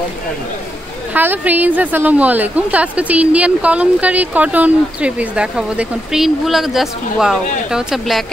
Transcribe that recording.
Hello friends, আসসালামু আলাইকুম। তো আজকে হচ্ছে Indian kalamkari cotton three piece দেখাবো। দেখুন প্রিন্টগুলো জাস্ট ওয়াও। এটা হচ্ছে ব্ল্যাক।